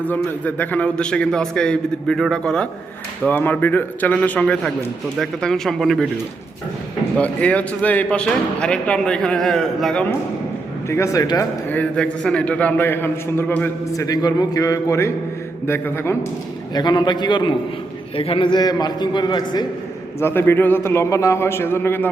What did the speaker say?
জন্য দেখানোর উদ্দেশ্যে কিন্তু আজকে এই ভিডিওটা করা। তো আমার ভিডিও চ্যানেলের সঙ্গেই থাকবেন, তো দেখতে থাকুন সম্পূর্ণ ভিডিও। তো এই হচ্ছে যে এই পাশে আরেকটা আমরা এখানে লাগাবো, ঠিক আছে। এটা এই দেখতেছেন, এটাটা আমরা এখন সুন্দরভাবে সেটিং করবো, কীভাবে করি দেখতে থাকুন। এখন আমরা কি করবো, এখানে যে মার্কিং করে রাখছি যাতে ভিডিও যাতে লম্বা না হয় সেজন্য কিন্তু।